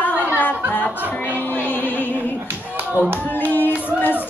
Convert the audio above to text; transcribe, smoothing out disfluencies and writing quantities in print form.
At that tree. Oh, please, Mr.